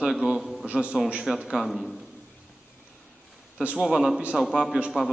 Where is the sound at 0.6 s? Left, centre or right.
Right.